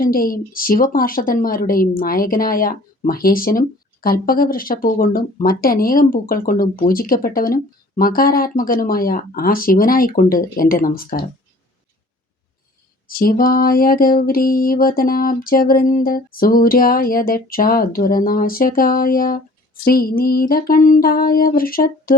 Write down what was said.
ന്റെയും ശിവപാർഷദന്മാരുടെയും നായകനായ മഹേശനും കൽപ്പകവൃക്ഷപ്പൂ കൊണ്ടും മറ്റനേകം പൂക്കൾ കൊണ്ടും പൂജിക്കപ്പെട്ടവനും മകാരാത്മകനുമായ ആ ശിവനായിക്കൊണ്ട് എന്റെ നമസ്കാരം. ശിവായ ഗൗരീവദനാബ്ജവൃന്ദ സൂര്യായ ദക്ഷാധ്വരനാശകായ ശ്രീനീലകണ്ഠായ.